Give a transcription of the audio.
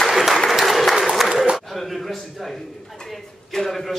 Had an aggressive day, didn't you? I did. Get that aggression.